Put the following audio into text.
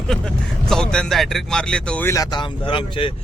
चौथ्यांदा हॅट्रिक मारले तर होईल आता आमदार आमचे.